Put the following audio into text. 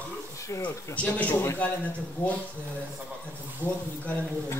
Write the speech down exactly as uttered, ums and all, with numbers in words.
Чем еще уникален этот год? Этот год уникален уровень.